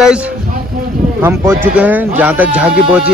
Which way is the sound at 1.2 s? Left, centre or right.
Centre.